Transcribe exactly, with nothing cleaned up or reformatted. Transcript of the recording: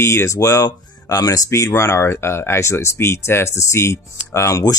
As well, um, in a speed run or uh, actually a speed test to see um, which